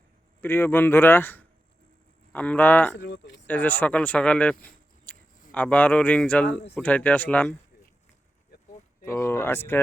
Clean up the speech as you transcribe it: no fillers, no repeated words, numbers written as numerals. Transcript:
প্রিয় বন্ধুরা, আমরা এই যে সকাল সকালে আবারও রিং জাল উঠাইতে আসলাম। তো আজকে।